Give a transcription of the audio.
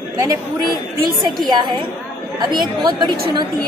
मैंने पूरी दिल से किया है। अभी एक बहुत बड़ी चुनौती।